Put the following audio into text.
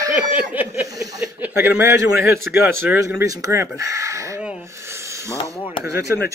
I can imagine when it hits the guts, there is going to be some cramping. Oh, yeah. Tomorrow morning. Because it's in the